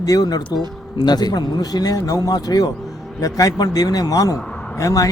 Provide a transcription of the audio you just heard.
દેવ નડતું નથી. પણ મનુષ્યને 9 માસ રહ્યો એટલે કાંઈ પણ દેવને માનું એમાં.